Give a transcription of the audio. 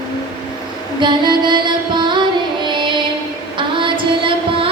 గలగల పారే ఆజల.